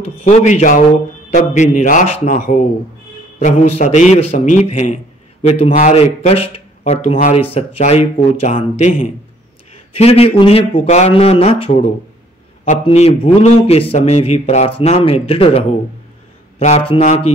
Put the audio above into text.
हो भी जाओ तब भी निराश ना हो। प्रभु सदैव समीप हैं। वे तुम्हारे कष्ट और तुम्हारी सच्चाई को जानते हैं। फिर भी उन्हें पुकारना ना छोड़ो। अपनी भूलों के समय भी प्रार्थना में दृढ़ रहो। प्रार्थना की।